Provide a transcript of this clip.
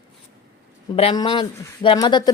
బ్రహ్మదత్తుడు.